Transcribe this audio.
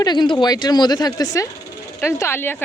এটা কিন্তু হোয়াইটের মধ্যে থাকতেছে, এটা কিন্তু আলিয়া।